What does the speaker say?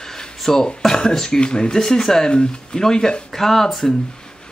So, excuse me, this is, you know, you get cards and